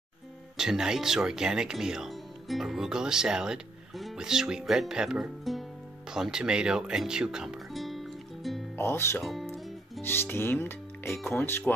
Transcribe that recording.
Tonight's organic meal, arugula salad with sweet red pepper, plum tomato, and cucumber. Also, steamed acorn squash.